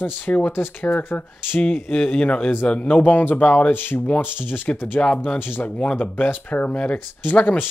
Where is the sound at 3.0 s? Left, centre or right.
Left.